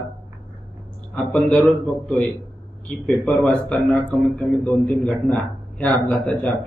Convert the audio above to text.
आपण दररोज बघतोय की पेपर वाचताना कमीत कमी 2-3 घटना ह्या अपघाताच्या.